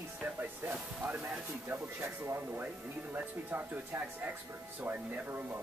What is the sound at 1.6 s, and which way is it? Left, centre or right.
Speech, right.